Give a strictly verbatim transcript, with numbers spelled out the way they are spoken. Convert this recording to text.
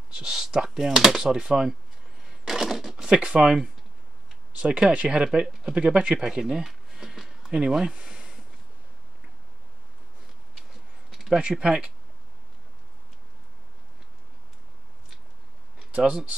It's just stuck down double-sided foam, thick foam, so you could actually had a bit a bigger battery pack in there. Anyway, battery pack doesn't